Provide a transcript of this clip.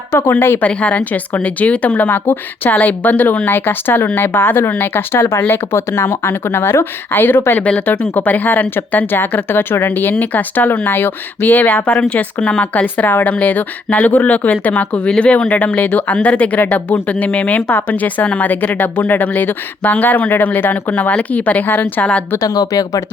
తప్పకుండా ఈ పరిహారాన్ని చేసుకోండి. జీవితంలో మాకు చాలా ఇబ్బందులు ఉన్నాయి, కష్టాలు ఉన్నాయి, బాధలు ఉన్నాయి, కష్టాలు పడలేకపోతున్నాము అనుకున్నవారు 5 రూపాయల బిళ్ళతోటి ఇంకో పరిహారాన్ని చెప్తాను, జాగ్రత్తగా చూడండి. ఎన్ని కష్టాలు ఉన్నాయో, ఏ వ్యాపారం చేసుకున్నా మాకు కలిసి రావడం లేదు, నలుగురిలోకి వెళ్తే మాకు విలువే ఉండడం లేదు, అందరి దగ్గర డబ్బు ఉంటుంది, మేమేం పాపం చేసామన్నా మా దగ్గర డబ్బు ఉండడం లేదు, బంగారం ఉండడం లేదు అనుకున్న వాళ్ళకి ఈ పరిహారం చాలా అద్భుతంగా ఉపయోగపడుతుంది.